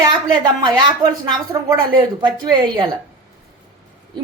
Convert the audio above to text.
వేపలేదమ్మా, వేపవలసిన అవసరం కూడా లేదు, పచ్చివే వేయాలి.